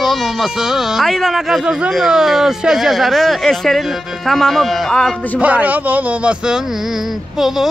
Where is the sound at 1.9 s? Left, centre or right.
Centre.